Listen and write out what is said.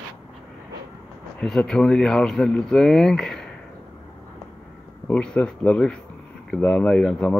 Հեսա թոնիրի հարցն էլ լուծենք, որ սենց լրիվ կդառնա իրանց համար։